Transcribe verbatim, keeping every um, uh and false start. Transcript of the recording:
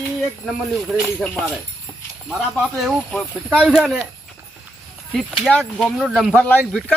એક નંબરની ઉખડેલી છે. મારે મારા બાપે એવું ફ- ફિટકાવ્યું છે ને કે ત્યાં ગોમનું ડમ્ફર લાઈન ફિટકા.